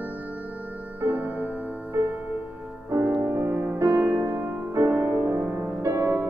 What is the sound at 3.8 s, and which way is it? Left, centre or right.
Music, right.